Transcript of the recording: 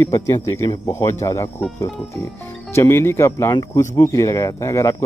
पत्तियां देखने में बहुत ज़्यादा खूबसूरत होती हैं। चमेली का प्लांट खुशबू के लिए लगाया जाता है। अगर आपको